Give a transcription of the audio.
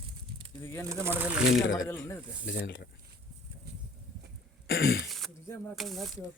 ಇದಕ್ಕೆ ಏನು ಇದು ಮಾಡೋದಿಲ್ಲ? ಏನಿಲ್ಲ ರೀ. ಮಾಡೋದಿಲ್ಲ ಇದಕ್ಕೆ? ಡಿಸೈನ್ ಇಲ್ಲ ರೀ. ಡಿಸೈನ್ ಮಾಡಕ್ಕೆ.